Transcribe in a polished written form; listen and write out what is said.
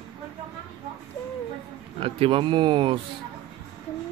Activamos.